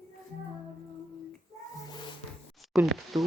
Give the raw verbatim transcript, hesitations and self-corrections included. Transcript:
Скульптура.